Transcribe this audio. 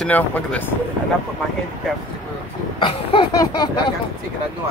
Chanel, look at this. And I put my handicap sticker up too. I got the ticket. I know.